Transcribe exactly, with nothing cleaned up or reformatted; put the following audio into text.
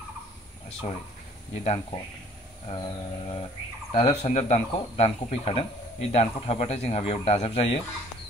सरि, बे दानख' दाजाब सानजाब दानख' दानख' फैखादों। बे दानख' थाबाथाय जोंहा बेयाव दाजाब जायो।